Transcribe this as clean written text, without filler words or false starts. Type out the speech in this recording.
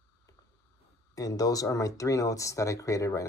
And those are my three notes that I created right now.